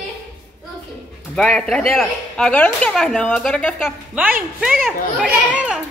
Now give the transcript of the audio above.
Vai atrás dela. Agora não quer mais não, agora quer ficar. Vai, pega, pega ela.